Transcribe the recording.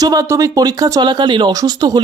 মাধ্যমিক পরীক্ষা চলাকালীন অসুস্থ হলে।